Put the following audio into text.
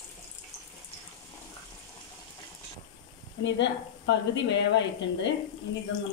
ഇനി ഇത് പകുതി വേവായിട്ടുണ്ട്. ഇനി ഇതൊന്ന്